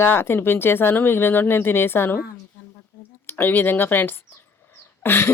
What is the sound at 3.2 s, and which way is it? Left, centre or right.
Speech, left.